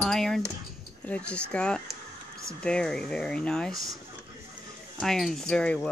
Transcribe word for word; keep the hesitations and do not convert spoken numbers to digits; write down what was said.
Iron that I just got. It's very, very nice. Irons very well.